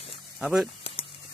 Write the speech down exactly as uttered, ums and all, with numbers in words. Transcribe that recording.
Apa?